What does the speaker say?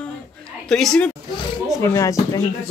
तो इसी में इसलिए मैं आज इब्राहिम की।